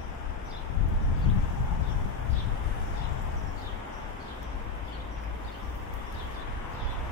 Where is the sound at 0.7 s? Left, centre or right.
Left.